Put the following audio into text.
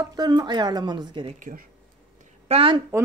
Katlarını ayarlamanız gerekiyor. Ben